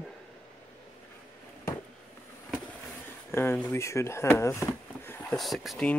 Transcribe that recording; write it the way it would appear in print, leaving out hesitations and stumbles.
And we should have a 16